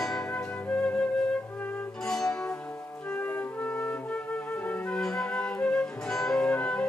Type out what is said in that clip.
(no speech)